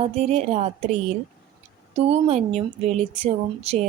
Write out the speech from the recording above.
പാതിരാത്രിയിൽ തൂമഞ്ഞും വെളിച്ചവും.